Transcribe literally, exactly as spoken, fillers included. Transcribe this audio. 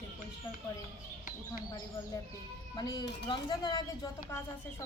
পরিষ্কার করে, উঠান বাড়িঘর লেপে, মানে রমজানের আগে যত কাজ আছে সব।